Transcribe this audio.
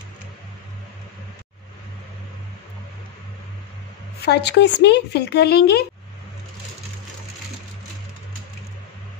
Fudge को इसमें fill कर लेंगे।